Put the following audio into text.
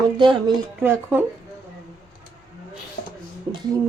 মধ্যে আমি একটু এখন ঘি।